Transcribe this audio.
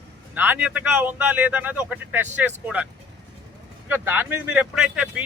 నాణ్యతగా ఉందా లేదన్నది ఒకటి టెస్ట్ చేసుకోవడానికి. ఇక దాని మీద మీరు ఎప్పుడైతే